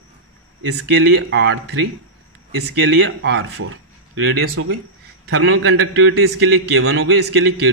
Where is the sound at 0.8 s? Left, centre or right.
Right.